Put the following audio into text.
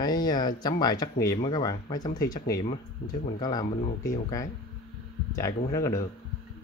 Máy chấm bài trắc nghiệm đó các bạn, máy chấm thi trắc nghiệm đó. Trước mình có làm bên một kia một cái, chạy cũng rất là được.